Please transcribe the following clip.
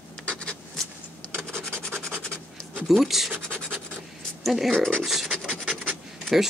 Boot and arrows. There's